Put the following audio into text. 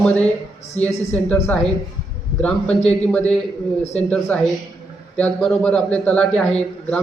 मध्ये CSC centres आहेत, ग्रामपंचायतीमध्ये सेंटर्स आहेत, त्याचबरोबर आपले तलाठी आहेत, ग्राम.